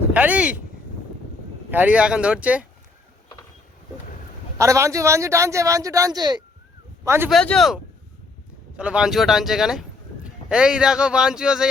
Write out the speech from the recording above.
Harry Harry এখন ধরছে। আরে বাঞ্চু বাঞ্চু টানছে, বাঞ্চু টানছে, বাঞ্চু পেয়েছো? চলো বাঞ্চুও টানছে এখানে। এই দেখো বাঞ্চুও সেই।